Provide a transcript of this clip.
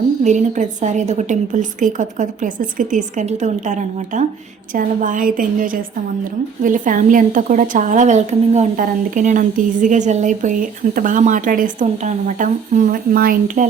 వెళ్ళిన ప్రతిసారి ఏదో ఒక టెంపుల్స్కి, కొత్త కొత్త ప్లేసెస్కి తీసుకెళ్తూ ఉంటారనమాట. చాలా బాగా అయితే ఎంజాయ్ చేస్తాం అందరం. వీళ్ళ ఫ్యామిలీ అంతా కూడా చాలా వెల్కమింగ్గా ఉంటారు. అందుకే నేను అంత ఈజీగా జెల్ అయిపోయి అంత బాగా మాట్లాడేస్తూ ఉంటాను అనమాట. మా ఇంట్లో.